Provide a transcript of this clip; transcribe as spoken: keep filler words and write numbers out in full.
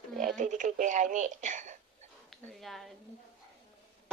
ꯑꯇꯩꯗꯤ ꯀꯩ ꯀꯩ ꯍꯥꯏꯅꯤ? ꯌꯥꯔꯅꯤ꯫